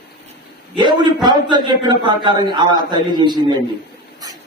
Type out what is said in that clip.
దేవుని ప్రవక్త చెప్పిన ప్రకారం ఆ తల్లి చేసిందండి.